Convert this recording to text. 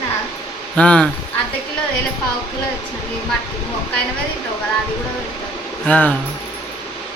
అర్ధ కిలో వేలే, పావు కిలో తెచ్చిన. నీ మట్టి నువ్వు ఒక్క ఆయనమే తింటావు కదా, అది కూడా పెడతావు. ఆ.